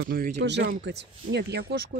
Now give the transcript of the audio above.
Одну видели, да? Пожамкать. Нет, я кошку.